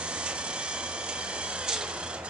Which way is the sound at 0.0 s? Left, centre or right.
Right.